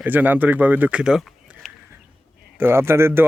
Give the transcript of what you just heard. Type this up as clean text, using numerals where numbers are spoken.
এই জন্য আন্তরিকভাবে দুঃখিত। তো আপনাদের দোয়া।